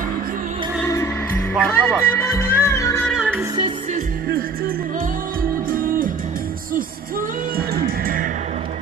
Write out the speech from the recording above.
Farka bak. Kalbim anıların sessiz rıhtım oldu. Sustum.